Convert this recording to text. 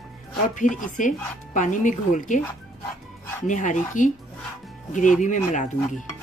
और फिर इसे पानी में घोल के निहारी की ग्रेवी में मिला दूंगी।